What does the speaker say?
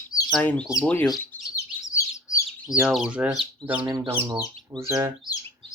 А інкубую я вже давним-давно. Вже.